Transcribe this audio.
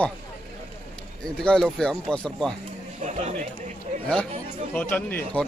Iengtik a lo fe am, Pastor pa? Thawṭanni. Ha? Thawṭanni.